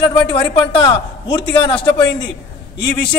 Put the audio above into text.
వరి పంట పూర్తిగా నష్టపోయింది. ఈ విషయం.